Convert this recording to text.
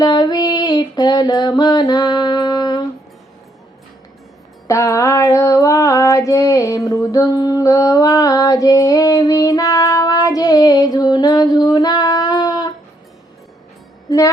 विठ्ठल म्हणा. टाळ वाजे, मृदुंग वाजे, वीणा वाजे झुन झुना.